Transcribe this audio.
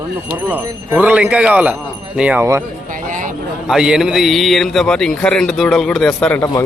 కుర్రలు ఇంకా కావాలా? నీ అవ్వ, ఆ 8, ఈ 8తో పాటు ఇంకా 2 దూడలు కూడా తెస్తారంట.